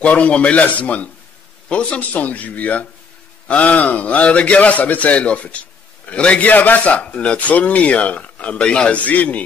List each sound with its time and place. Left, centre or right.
0.0 s a man's voice: centre